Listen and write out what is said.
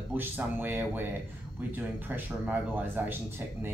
Bush somewhere where we're doing pressure immobilisation techniques.